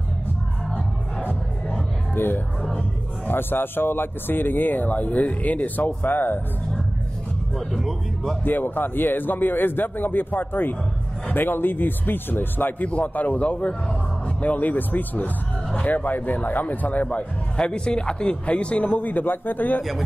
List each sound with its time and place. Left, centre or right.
2.1 s speech: left
7.5 s speech: centre
8.5 s speech: left